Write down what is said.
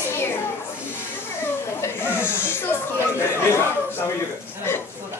Scared. So scared. 下向いてく。